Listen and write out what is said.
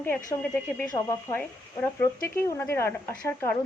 একসঙ্গে দেখে বেশ অবাক হয়। ওরা প্রত্যেকেই ওনাদের আসার কারণ।